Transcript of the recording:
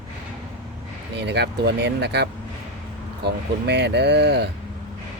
นี่นะครับตัวเน้นนะครับ ของคุณแม่เด้อ